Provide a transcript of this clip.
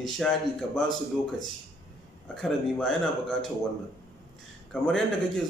Nishaɗi, ka ba su lokaci. A ƙarami ma yana buƙatar wannan. Kamar yadda kake.